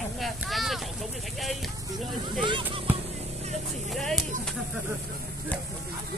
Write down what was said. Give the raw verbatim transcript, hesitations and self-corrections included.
Em cháu không được anh đây. Gì đây?